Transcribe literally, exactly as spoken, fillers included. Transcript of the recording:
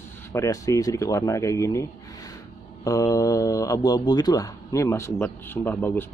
Variasi sedikit warna kayak gini, eh, abu-abu gitulah. Ini masuk buat, sumpah bagus.